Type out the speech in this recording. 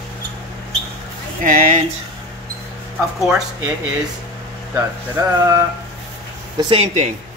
And of course, it is the same thing.